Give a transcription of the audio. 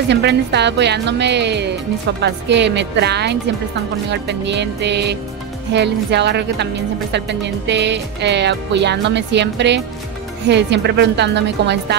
Siempre han estado apoyándome mis papás que me traen, siempre están conmigo al pendiente, el licenciado Garrido que también siempre está al pendiente, apoyándome siempre, siempre preguntándome cómo he estado.